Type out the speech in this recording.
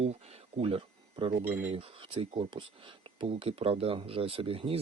Був кулер, прироблений в цей корпус. Тут павуки, правда, вже собі гнізда.